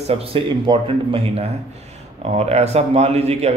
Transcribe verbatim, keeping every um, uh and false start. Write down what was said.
सबसे इम्पॉर्टेंट महीना है। और ऐसा मान लीजिए कि।